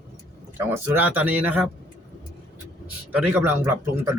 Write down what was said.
จังหวัดสุราษฎร์ธานีนะครับ ตอนนี้กำลังปรับปรุงถนน